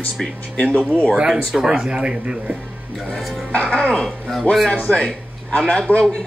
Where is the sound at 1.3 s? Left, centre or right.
Centre.